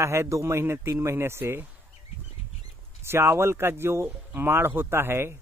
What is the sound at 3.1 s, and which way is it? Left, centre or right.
A man's voice, right.